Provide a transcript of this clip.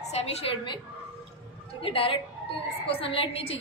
Semi shade में, ठीक है। डायरेक्ट इसको सनलाइट नहीं चाहिए।